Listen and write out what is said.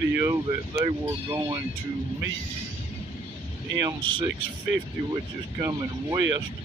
Video that they were going to meet M650, which is coming west.